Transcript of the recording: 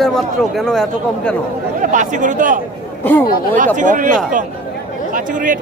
মাত্র কেন এত কম কেন? বাসি গরু তো। ওইটা বকনা। বাসি গরু রেট।